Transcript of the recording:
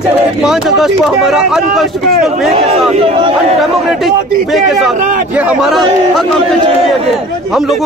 5 अगस्त को हमारा अनकॉन्स्टिट्यूशनल वे के साथ, अनडेमोक्रेटिक वे के साथ ये हमारा हक हमसे छीन लिया गया। हम लोगों।